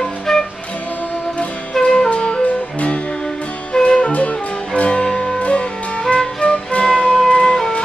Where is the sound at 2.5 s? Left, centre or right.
Left.